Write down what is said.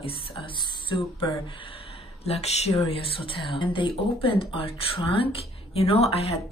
It's a super luxurious hotel. And they opened our trunk. You know, I had